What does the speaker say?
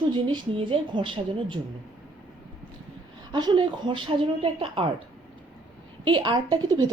জিনিস নিয়ে যায় ঘর সাজানোর জন্য। আসলে ঘর সাজানোটা একটা আর্ট। এই আর্টটা কিন্তু ভেতর।